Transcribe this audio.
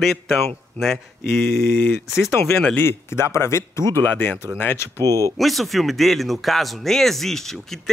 Pretão, né? E vocês estão vendo ali que dá pra ver tudo lá dentro, né? Tipo, o insulfilm dele, no caso, nem existe. O que